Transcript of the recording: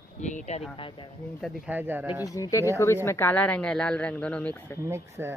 ये ईंटा दिखाया जा रहा है। ये ईंटा दिखाया जा रहा है। लेकिन इस ईंटे की खूब इसमें काला रंग है, लाल रंग दोनों मिक्स है। मिक्स है।